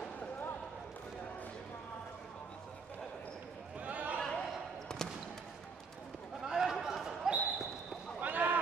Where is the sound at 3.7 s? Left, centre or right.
Right.